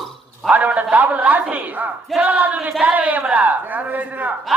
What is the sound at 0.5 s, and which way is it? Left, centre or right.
Speech, right.